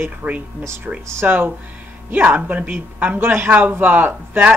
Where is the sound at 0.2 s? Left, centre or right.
Right.